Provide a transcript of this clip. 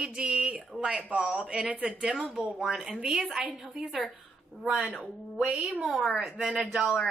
LED light bulb, and it's a dimmable one. And these, I know these are run way more than $1.